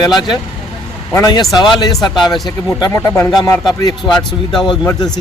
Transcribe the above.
છે. પણ અહીંયા સવાલ એ સતાવે છે કે મોટા મોટા બણગા મારતા આપણી 108 સુવિધાઓ ઇમરજન્સી.